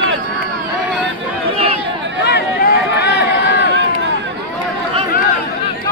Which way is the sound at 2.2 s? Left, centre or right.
Left.